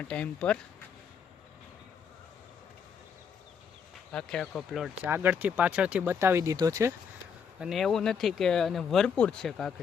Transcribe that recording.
Time પર આખે આખો પ્લોટ છે, આગળથી પાછળથી બતાવી દીધો છે. અને એવું નથી કે, અને ભરપૂર છે કાકડી.